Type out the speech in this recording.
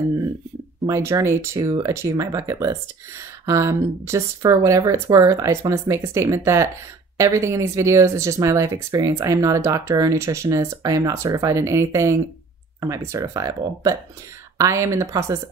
In my journey to achieve my bucket list. Just for whatever it's worth, I just want to make a statement that everything in these videos is just my life experience. I am not a doctor or a nutritionist. I am not certified in anything. I might be certifiable, but I am in the process.